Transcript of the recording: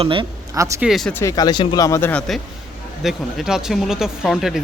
আজকে এসেছে এই কালেকশনগুলো আমাদের হাতে। দেখুন, এটা হচ্ছে মূলত ফ্রন্টের।